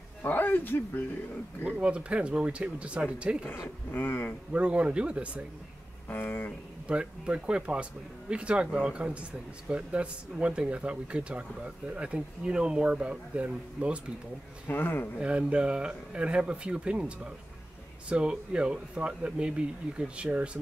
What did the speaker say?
Possibly, okay. Well, it depends where we decide to take it. What do we want to do with this thing? But quite possibly. We could talk about all kinds of things, but that's one thing I thought we could talk about that I think you know more about than most people, and have a few opinions about. So, thought that maybe you could share some.